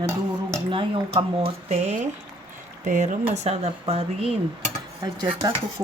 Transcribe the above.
Nadurog na yung kamote, pero masarap pa rin. At saka.